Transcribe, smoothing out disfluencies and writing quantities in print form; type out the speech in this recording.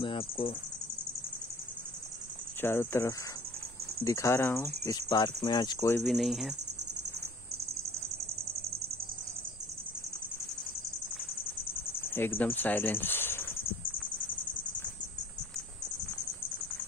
मैं आपको चारों तरफ दिखा रहा हूँ। इस पार्क में आज कोई भी नहीं है, एकदम साइलेंस।